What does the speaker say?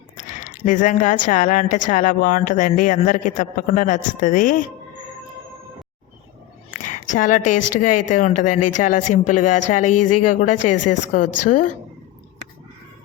నిజంగా చాలా అంటే చాలా బాగుంటుందండి, అందరికీ తప్పకుండా నచ్చుతుంది. చాలా టేస్ట్గా అయితే ఉంటుందండి. చాలా సింపుల్గా చాలా ఈజీగా కూడా చేసేసుకోవచ్చు.